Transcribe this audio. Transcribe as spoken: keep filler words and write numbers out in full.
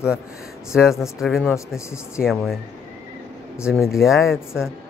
Связано с кровеносной системой. Замедляется.